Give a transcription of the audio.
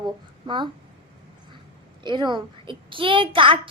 মা এরম কে কাকে।